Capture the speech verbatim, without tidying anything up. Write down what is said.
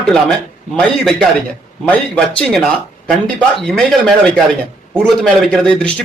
மட்டும் இல்லாம மை வைக்காதீங்க. மை வச்சீங்கன்னா கண்டிப்பா இமைகள் மேல வைக்காதீங்க. புருவத்து மேல வைக்கிறது, திருஷ்டி.